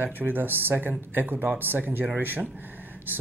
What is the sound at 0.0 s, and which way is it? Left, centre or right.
Speech, right.